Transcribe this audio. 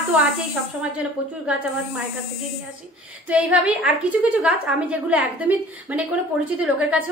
তো আছেই সবসময়ের জন্য, প্রচুর গাছ আমার মায়ের কাছ থেকে নিয়ে আসি। তো এইভাবেই। আর কিছু কিছু গাছ আমি যেগুলো একদমই মানে কোনো পরিচিত লোকের কাছে।